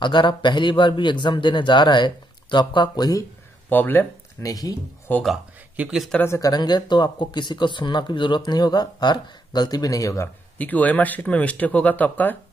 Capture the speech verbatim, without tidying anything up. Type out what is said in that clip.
अगर आप पहली बार भी एग्जाम देने जा रहा है तो आपका कोई प्रॉब्लम नहीं होगा, क्योंकि इस तरह से करेंगे तो आपको किसी को सुनना की भी जरूरत नहीं होगा और गलती भी नहीं होगा, क्योंकि O M R sheet में मिस्टेक होगा तो आपका।